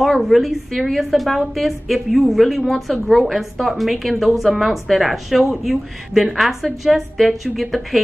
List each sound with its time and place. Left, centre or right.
0.0 s speech: centre